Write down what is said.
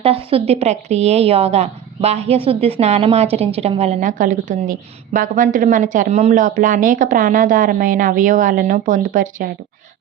అంతఃశుద్ధి ప్రక్రియే యోగా. బాహ్యశుద్ధి స్నానమాచరించడం వలన కలుగుతుంది. భగవంతుడు మన చర్మం లోపల అనేక ప్రాణాధారమైన అవయవాలను పొందుపరిచాడు.